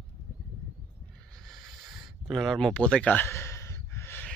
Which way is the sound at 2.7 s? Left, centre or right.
Centre.